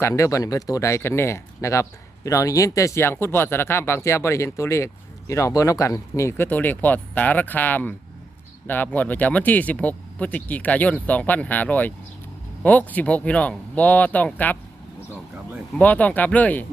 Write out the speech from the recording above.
กันเด้อบัดนี้เป็นตัวใดกันแน่นะครับพี่น้องได้ยินแต่เสียงคุณพ่อสารคามบางเสียบ่ได้เห็นตัวเลขพี่น้องเบิ่งน้ำกันนี่คือตัวเลขพ่อสารคาม นะครับงวดประจำวันที่ 16 พฤศจิกายน 2566 พี่น้องบ่ต้องกลับ บ่ต้องกลับเลย บ่ต้องกลับเลย